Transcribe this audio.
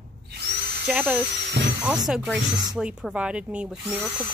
Jabos also graciously provided me with Miracle.